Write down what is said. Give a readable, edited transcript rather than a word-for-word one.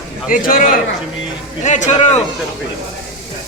ए छोरो. लक्ष्मी ए छोरो. तर्फे.